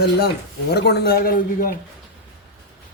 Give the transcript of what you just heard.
എല്ലാം ഓരെ കൊണ്ടുവന്ന് ആർക്കാണ് ഒഴിപ്പിക്കുക?